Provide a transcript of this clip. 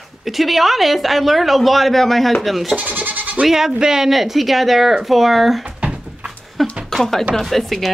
To be honest, I learned a lot about my husband. We have been together for, God, not this again.